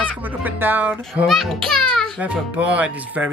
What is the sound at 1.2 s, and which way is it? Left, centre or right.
Speech, centre.